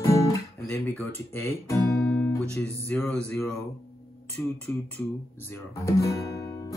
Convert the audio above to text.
And then we go to A, which is 0 0 2 2 2 0.